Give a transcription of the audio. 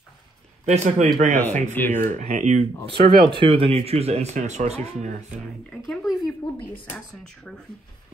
Basically, you bring a thing from your hand. You surveil 2, then you choose the instant or sorcery from your thing. I can't believe you pulled the Assassin's Trophy.